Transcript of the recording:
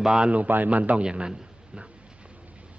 บานลงไปมันต้องอย่างนั้นนะ